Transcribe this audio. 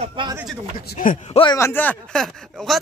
Oi, manja. Ongkat.